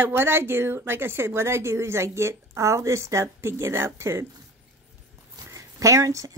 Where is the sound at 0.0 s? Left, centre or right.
Right.